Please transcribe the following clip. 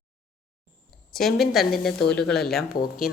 ചേമ്പിൻ തണ്ടിന്റെ തോലുകളെല്ലാം പോക്കി.